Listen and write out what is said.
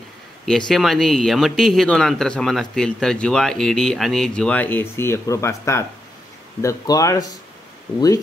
SM आणि MT हे दोन अंतर समान असतील तर जीवा AD आणि जीवा AC एकरूप असतात. The chords which